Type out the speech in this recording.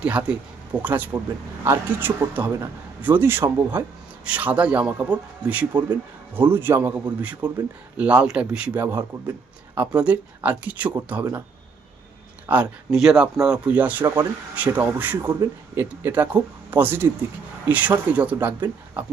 হাতে পোখরাজ পরবেন, আর কিচ্ছু করতে হবে না। যদি সম্ভব হয় সাদা জামা কাপড় বেশি পরবেন, হলুদ জামা কাপড় বেশি পরবেন, লালটা বেশি ব্যবহার করবেন। আপনাদের আর কিচ্ছু করতে হবে না। আর নিজেরা আপনারা পূজা আর্চনা করেন, সেটা অবশ্যই করবেন। এটা খুব পজিটিভ দিক। ঈশ্বরকে যত ডাকবেন আপনি।